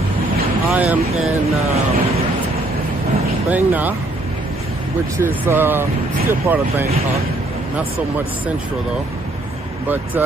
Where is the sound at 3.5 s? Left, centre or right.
Centre.